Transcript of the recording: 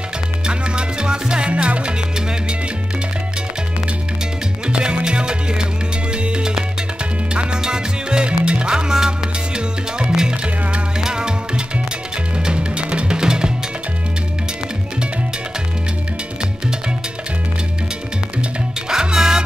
Anomatewa sɛ na wonni dwuma bi di. Wontwɛn nea wodi ehunu wee. Anomatewe, wama aburusi o na oke bia ya home. Wama.